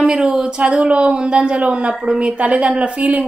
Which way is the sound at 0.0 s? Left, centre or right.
Centre.